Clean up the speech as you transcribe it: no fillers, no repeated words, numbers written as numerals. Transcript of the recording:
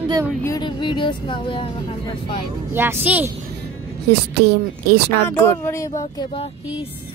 The YouTube videos now we have 105. Yeah, see, his team is not good. Don't worry about Keba. He's